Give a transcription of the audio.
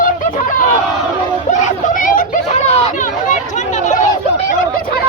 উর্দি ছাড়ো। পুলিশ, তুমি উর্দি ছাড়ো। পুলিশ, তুমি উর্দি ছাড়ো।